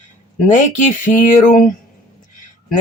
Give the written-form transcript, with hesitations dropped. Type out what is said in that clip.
Не кефіру.